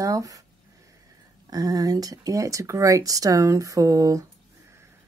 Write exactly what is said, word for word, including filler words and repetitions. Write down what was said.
And yeah, it's a great stone for